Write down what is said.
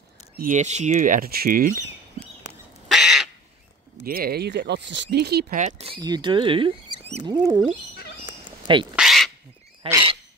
Yes, you, attitude. Yeah, you get lots of sneaky pats. You do. Ooh. Hey. Hey.